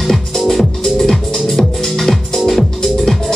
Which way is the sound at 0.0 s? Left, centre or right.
Centre.